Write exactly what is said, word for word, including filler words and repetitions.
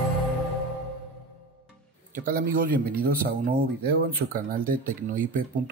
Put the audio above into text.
¿Qué tal, amigos? Bienvenidos a un nuevo video en su canal de tecnoip punto.